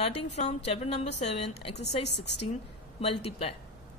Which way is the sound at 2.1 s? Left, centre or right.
Left.